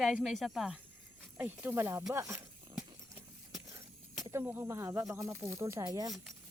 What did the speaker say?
Guys, may isa pa. Ay, ito malaba. Ito mukhang mahaba, baka maputol, sayang.